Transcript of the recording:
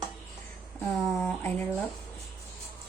അതിനുള്ള.